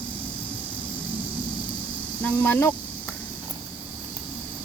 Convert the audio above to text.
Ng manok.